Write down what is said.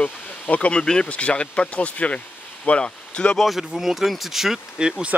Encore me baigner parce que j'arrête pas de transpirer. Voilà. Tout d'abord, je vais vous montrer une petite chute et où ça.